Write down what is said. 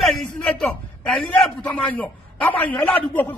Ẹ̀yin senator, ẹ̀yin rep tó máa yàn, wọ́n máa yàn ẹ́ ládùúgbò pé.